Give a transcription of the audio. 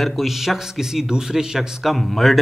अगर कोई शख्स किसी दूसरे शख्स का मर्डर।